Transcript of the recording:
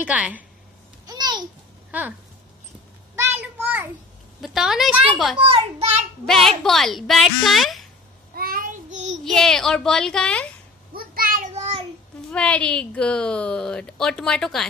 कहाँ है? नहीं। हाँ। Bat ball. बताओ ना इसमें ball. Bat ball. Bat कहाँ है? ये। और बॉल कहाँ है? Bat ball. Very good. और टमाटो कहाँ है?